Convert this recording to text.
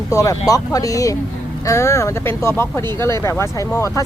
ตัวแบบบล็อกพอดี มันจะเป็นตัวบล็อกพอดีก็เลยแบบว่าใช้หม้อถ้า